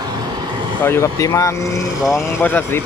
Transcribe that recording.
ก็อยู่กับทีมงานของบริษัทสี